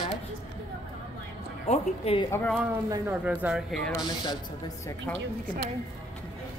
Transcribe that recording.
Just picking up an online order. Okay, our online orders are here on a self-service checkout. Thank you. Sorry.